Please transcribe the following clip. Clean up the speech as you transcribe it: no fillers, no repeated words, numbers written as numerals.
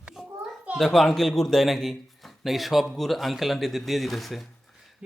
দেখো আঙ্কেল গুড় দেয় নাকি, নাকি সব গুড় আঙ্কেল আন্টিদের দিয়ে দিতেছে।